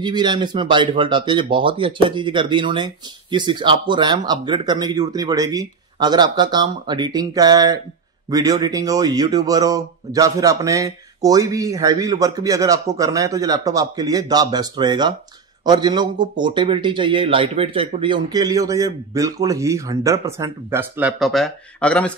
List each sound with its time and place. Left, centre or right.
0.0 s speech: centre